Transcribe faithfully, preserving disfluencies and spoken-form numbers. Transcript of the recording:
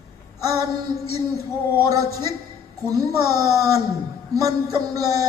อันอินทรชิตขุนมารมันจำแล